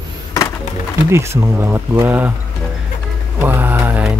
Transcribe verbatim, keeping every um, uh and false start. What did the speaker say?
Ini seneng banget gua. Wah,